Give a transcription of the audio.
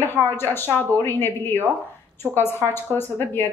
Harcı aşağı doğru inebiliyor. Çok az harç kalırsa da bir